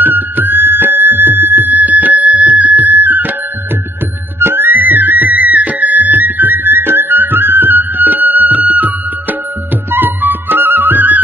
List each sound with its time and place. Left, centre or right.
0.0 s music: right
4.4 s music: right
9.9 s music: right